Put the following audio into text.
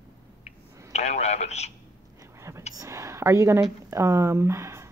And rabbits. Rabbits. Are you going to?